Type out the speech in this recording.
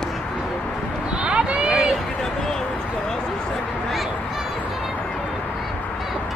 Abby! Get that ball, I want you to hustle second down.